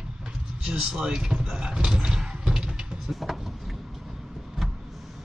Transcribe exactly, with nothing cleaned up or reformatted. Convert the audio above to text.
Just like that.